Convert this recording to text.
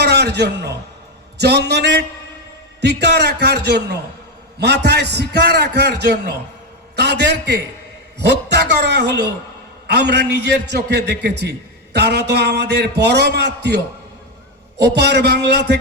করার জন্য, চন্দনের টিকা রাখার জন্য, মাথায় শিখা রাখার জন্য তাদেরকে হত্যা করা হলো। আমরা নিজের চোখে দেখেছি। তারা তো আমাদের পরম আত্মীয়। ওপার বাংলা থেকে।